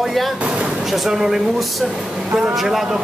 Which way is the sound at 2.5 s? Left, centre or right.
Centre.